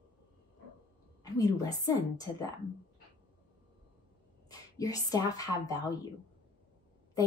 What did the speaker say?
And we listen to them. Your staff have value. They